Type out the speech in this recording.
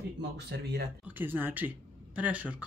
I mogu servirati. Ok, znači, pressure.